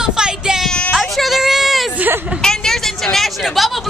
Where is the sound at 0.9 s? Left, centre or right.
Centre.